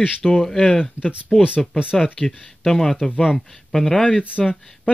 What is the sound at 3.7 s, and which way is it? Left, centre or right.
Speech, centre.